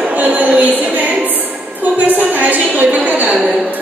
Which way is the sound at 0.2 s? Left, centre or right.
Right.